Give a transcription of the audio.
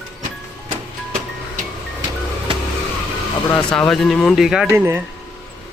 આપણા સાવજની મુંડી કાઢીને.